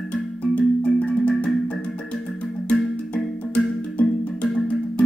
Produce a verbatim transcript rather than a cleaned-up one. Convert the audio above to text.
(no speech)